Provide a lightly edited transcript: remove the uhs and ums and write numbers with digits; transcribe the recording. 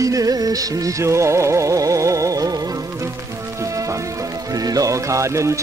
내 심정 이 밤도 흘러가면.